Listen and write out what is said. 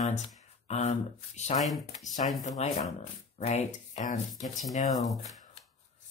shine the light on them, right? And get to know.